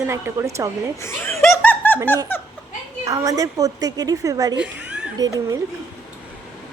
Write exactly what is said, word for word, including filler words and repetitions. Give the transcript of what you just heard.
একটা করে চকলেট, মানে আমাদের প্রত্যেকেরই favourite dairy milk.